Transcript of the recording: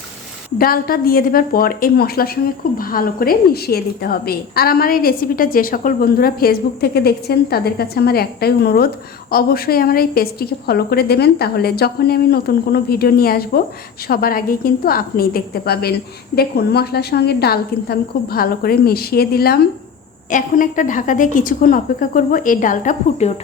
ডালটা দিয়ে দেওয়ার পর এই মশলার সঙ্গে খুব ভালো করে মিশিয়ে দিতে হবে। আর আমার এই রেসিপিটা যে সকল বন্ধুরা ফেসবুক থেকে দেখছেন তাদের কাছে আমার একটাই অনুরোধ, অবশ্যই আমার এই পেজটিকে ফলো করে দেবেন, তাহলে যখনই আমি নতুন কোনো ভিডিও নিয়ে আসব সবার আগেই কিন্তু আপনিই দেখতে পাবেন। দেখুন মশলার সঙ্গে ডাল কিন্তু আমি খুব ভালো করে মিশিয়ে দিলাম। এখন একটা ঢাকা দিয়ে কিছুক্ষণ অপেক্ষা করব এই ডালটা ফুটে ওঠা।